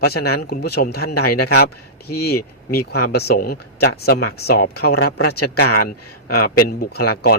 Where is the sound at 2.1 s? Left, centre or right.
Left.